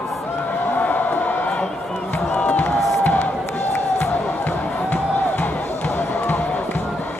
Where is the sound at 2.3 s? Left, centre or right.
Left.